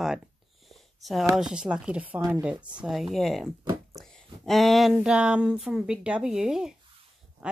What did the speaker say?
So I was just lucky to find it. So yeah. And from Big W, I